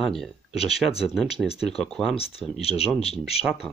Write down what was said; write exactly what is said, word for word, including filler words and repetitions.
Że świat zewnętrzny jest tylko kłamstwem i że rządzi nim szatan.